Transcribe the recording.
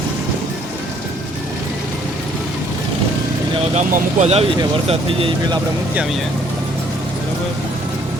એને હવે ગામમાં મૂકવા જ આવી છે. વરસાદ થઈ જાય એ પહેલાં આપણે મૂકી આવીએ, બરાબર.